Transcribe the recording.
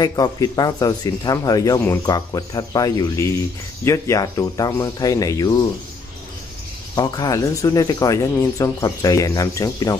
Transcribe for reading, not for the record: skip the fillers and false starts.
ၵေႃႈ ၽိတ်ႈပၢင်းၸဝ်ႈသိၼ်ထမ်း ႁႂ်ႈယဝ်ႉမုၼ်ၵႂႃႇၵူတ်ႇထတ်းပၢႆးယူႇလီ ယူတ်းယႃတူဝ်တၢင်းမိူင်းထႆးၼႆယူႇ။ ဢေႃႈၶႃႈ လိုၼ်းသုတ်းၼႆႉတႄႉၵေႃႈ ယွၼ်းယိၼ်းၸူမ်းၶွပ်ႈၸႂ်ယႂ်ႇၼမ်ထိုင် ပီႈၼွင်ႉ